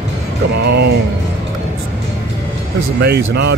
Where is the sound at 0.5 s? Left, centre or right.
Right.